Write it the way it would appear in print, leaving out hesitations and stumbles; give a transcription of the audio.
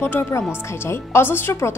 পটৰ পৰা মচ খাই যায়। অজস্ৰ।